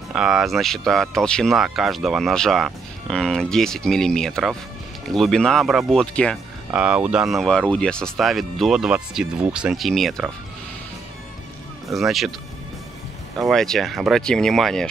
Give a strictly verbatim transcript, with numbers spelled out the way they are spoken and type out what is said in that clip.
А, значит, толщина каждого ножа десять миллиметров. Глубина обработки у данного орудия составит до двадцати двух сантиметров. Значит, давайте обратим внимание,